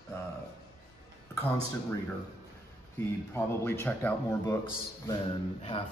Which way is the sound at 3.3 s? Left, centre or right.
Centre.